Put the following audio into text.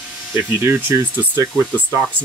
If you do choose to stick with the stock